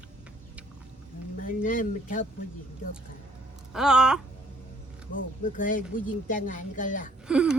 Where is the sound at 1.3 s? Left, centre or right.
Left.